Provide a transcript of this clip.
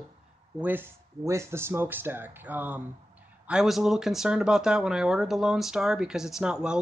with the smokestack. I was a little concerned about that when I ordered the Lone Star because it's not